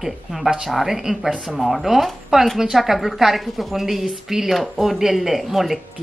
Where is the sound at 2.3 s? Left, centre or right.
Centre.